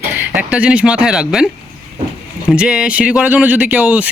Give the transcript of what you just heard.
একটা জিনিস মাথায় রাখবেন যে সিঁড়ি করার জন্য যদি কেউ